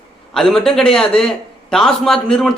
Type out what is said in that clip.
அது மட்டும் கிடையாது, டாஸ்மாக் நிறுவனத்தில்.